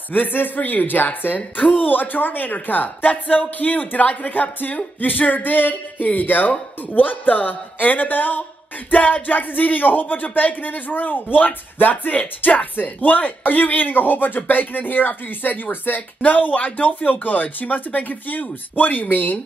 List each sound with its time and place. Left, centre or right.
0.1 s speech: left